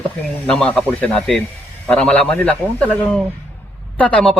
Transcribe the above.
Ng mga kapulisan natin para malaman nila kung talagang tatama pa.